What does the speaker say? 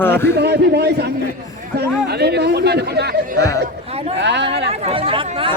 พี่บอยพี่บอยสั่งน้องๆด้วย เออ